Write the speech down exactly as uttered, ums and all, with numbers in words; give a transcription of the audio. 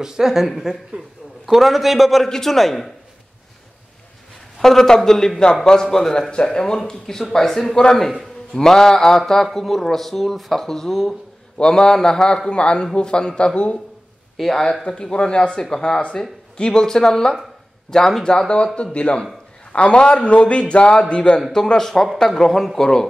করছেন? কোরআনে তো এই ব্যাপারে কিছু নাই। হযরত আব্দুল্লাহ ইবনে আব্বাস বলেন, আচ্ছা এমন কি কিছু পাইছেন কোরআনে? মা আতাকুমুর রাসূল ফাখুযু ওয়া মা নাহাকুম আনহু ফান্তাহু, এই আয়াতটা কি কোরআনে আছে? হ্যাঁ আছে। কি বলছেন আল্লাহ? যে আমি যা দেওয়ার তো দিলাম, আমার নবী যা দিবেন তোমরা সবটা গ্রহণ করো।